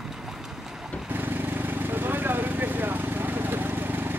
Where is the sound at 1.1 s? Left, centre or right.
Right.